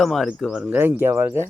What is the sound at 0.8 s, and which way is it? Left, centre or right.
Speech, right.